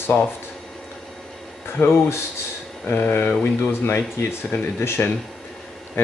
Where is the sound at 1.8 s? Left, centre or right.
Left.